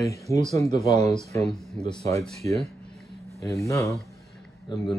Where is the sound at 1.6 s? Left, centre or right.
Centre.